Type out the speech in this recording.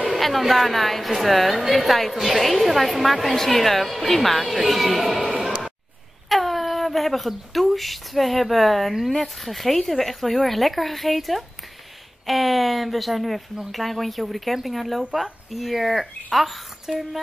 En dan daarna is het weer tijd om te eten. Wij vermaken ons hier prima, zoals je ziet. We hebben gedoucht, we hebben net gegeten. We hebben echt wel heel erg lekker gegeten. En we zijn nu even nog een klein rondje over de camping aan het lopen. Hier achter